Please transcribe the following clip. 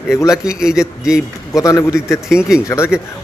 এগুলা কি এই যে গতানুগতিক যে থিঙ্কিং, সেটাকে?